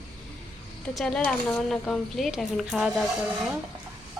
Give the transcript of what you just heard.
তো চলো, রান্নাবান্না কমপ্লিট, এখন খাওয়া দাওয়া করবো।